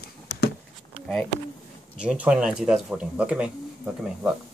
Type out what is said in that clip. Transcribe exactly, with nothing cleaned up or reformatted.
All right. June twenty-ninth, two thousand fourteen. Look at me. Look at me. Look.